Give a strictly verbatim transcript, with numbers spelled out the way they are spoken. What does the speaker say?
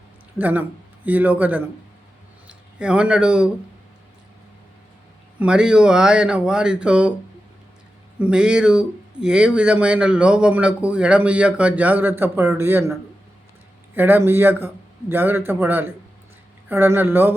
ధనం, ఈ లోకధనం. ఏమన్నాడు? మరియు ఆయన వారితో, మీరు ఏ విధమైన లోభమునకు ఎడమియ్యక జాగ్రత్త పడుడి అన్నాడు. ఎడమియ్యక జాగ్రత్త పడాలి. ఎవడన్నా లోభ.